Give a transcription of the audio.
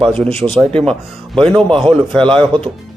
બાજુની સોસાયટીમાં ભયનો માહોલ ફેલાયો હતો.